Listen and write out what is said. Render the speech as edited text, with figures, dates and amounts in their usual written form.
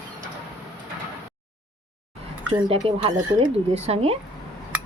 চুনটাকে ভালো করে দুধের সঙ্গে।